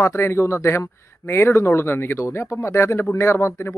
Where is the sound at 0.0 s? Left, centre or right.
Left.